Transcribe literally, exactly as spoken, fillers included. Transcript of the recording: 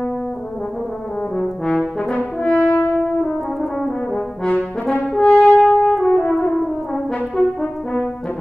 (no speech)